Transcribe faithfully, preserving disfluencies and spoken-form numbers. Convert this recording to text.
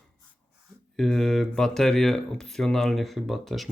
Yy, baterię opcjonalnie chyba też.